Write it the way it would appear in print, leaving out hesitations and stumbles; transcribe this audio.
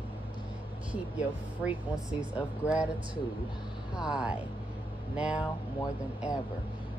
Keep your frequencies of gratitude high now more than ever.